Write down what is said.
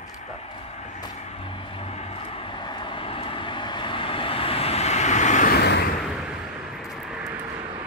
Tak.